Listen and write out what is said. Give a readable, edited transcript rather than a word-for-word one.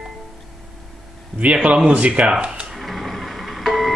Via con la musica!